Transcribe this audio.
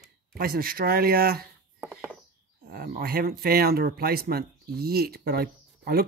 Place in Australia. I haven't found a replacement yet, but I looked.